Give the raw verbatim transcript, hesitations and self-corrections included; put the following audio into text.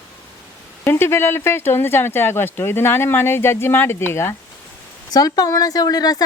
ಶುಂಠಿ ಬೆಳ್ಳುಳ್ಳಿ ಪೇಸ್ಟ್ ಒಂದು ಚಮಚ ಆಗುವಷ್ಟು. ಇದು ನಾನೇ ಮನೆಯಲ್ಲಿ ಜಜ್ಜಿ ಮಾಡಿದ್ದೆ. ಈಗ ಸ್ವಲ್ಪ ಹುಣಸೆ ಹುಳಿ ರಸ.